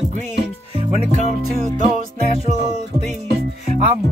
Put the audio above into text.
Greens. When it comes to those natural things, I'm